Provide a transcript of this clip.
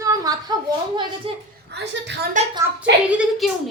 আমার মাথা গরম হয়ে গেছে, আর সে ঠান্ডায় কাঁপছে, বেরিয়ে দেখি কেউ নেই।